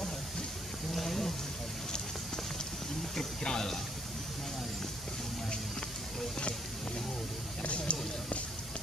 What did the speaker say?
ក្រោយឡើយ។